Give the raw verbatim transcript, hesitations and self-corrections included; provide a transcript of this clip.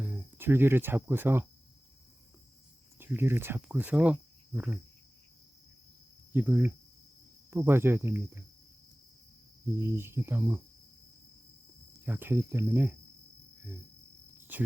줄기를 잡고서 줄기를 잡고서 이거를 잎을 뽑아줘야 됩니다. 이게 너무 약하기 때문에.